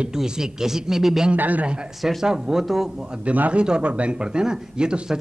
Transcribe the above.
तू इसमें कैसेट में भी बैंक डाल रहा है? सेठ साहब वो तो दिमागी तौर पर बैंक पढ़ते हैं ना, ये तो सच।